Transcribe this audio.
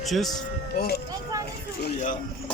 300. Dur ya.